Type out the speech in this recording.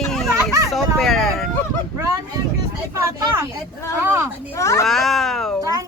Super. Ronnie and Christy Pata. Oh. Wow.